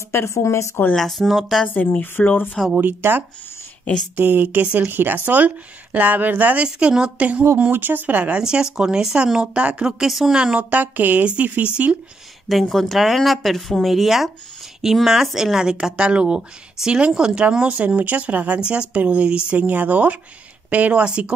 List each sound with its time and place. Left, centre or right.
0.1 s speech: left
0.9 s speech: centre
1.7 s speech: left
2.7 s speech: right
7.7 s speech: right
8.4 s speech: centre
10.6 s speech: right
12.4 s speech: centre